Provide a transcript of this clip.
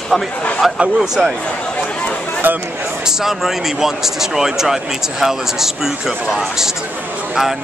I mean, I will say, Sam Raimi once described Drag Me to Hell as a spooker blast, and